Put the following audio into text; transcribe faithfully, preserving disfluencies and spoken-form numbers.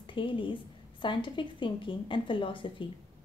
Thales' scientific thinking and philosophy.